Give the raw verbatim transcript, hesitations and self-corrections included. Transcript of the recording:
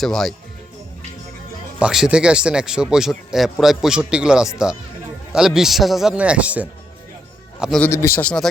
ভাই পাকশি থেকে আসছেন একশো পঁয়ষট্টি, প্রায় পঁয়ষট্টি কিলো রাস্তা, তাহলে বিশ্বাস আছে আপনি আসছেন। আপনার যদি বিশ্বাস না থাকে।